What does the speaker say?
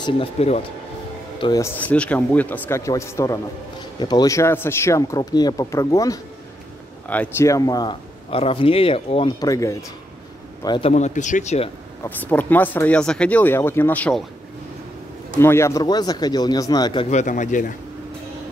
Сильно вперед. То есть слишком будет отскакивать в сторону. И получается, чем крупнее попрыгун, тем ровнее он прыгает. Поэтому напишите. В Спортмастер я заходил, я вот не нашел. Но я в другой заходил, не знаю, как в этом отделе.